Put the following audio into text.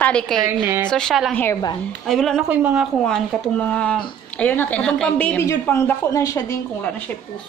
Tali kay Hairnet. Social ang hairband. Ay, wala na ko yung mga kuwan katong mga Ayun na kay katong pang baby jud, pang dako na siya din kung wala na siya puso.